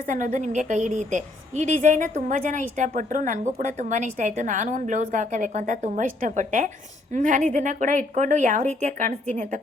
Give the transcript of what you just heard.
ಅನ್ನೋದು ನಿಮಗೆ ಕೈ ಹಿಡಿಯುತ್ತೆ. ಈ ಡಿಸೈನ ತುಂಬ ಜನ ಇಷ್ಟಪಟ್ಟರು, ನನಗೂ ಕೂಡ ತುಂಬಾ ಇಷ್ಟ ಆಯಿತು. ನಾನು ಒಂದು ಬ್ಲೌಸ್ಗೆ ಹಾಕಬೇಕು ಅಂತ ತುಂಬ ಇಷ್ಟಪಟ್ಟೆ. ನಾನು ಇದನ್ನು ಕೂಡ ಇಟ್ಕೊಂಡು ಯಾವ ರೀತಿಯಾಗಿ ಕಾಣಿಸ್ತೀನಿ ಅಂತ.